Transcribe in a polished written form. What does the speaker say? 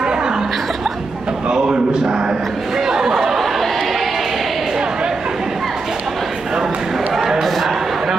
เราก็เป็นผู้ชาย เรา